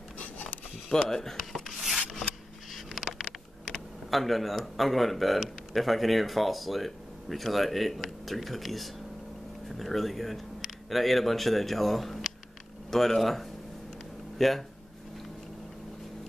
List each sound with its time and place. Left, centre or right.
0.2 s a sound: left
1.0 s shuffling cards: centre
2.7 s vehicle: centre
4.1 s speech: centre